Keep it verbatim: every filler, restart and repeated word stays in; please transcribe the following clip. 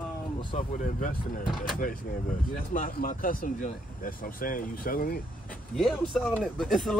What's up with the investing there? That's Mexican invest. Yeah, that's my, my custom joint. That's what I'm saying. You selling it? Yeah, I'm selling it, but it's a